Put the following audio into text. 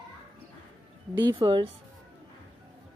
Differs.